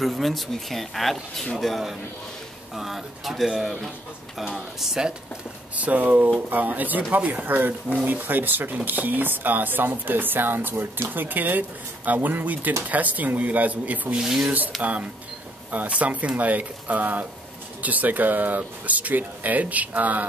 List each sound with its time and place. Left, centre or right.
0.0 s speech: centre
5.8 s speech: right
14.2 s speech: centre
14.8 s speech: right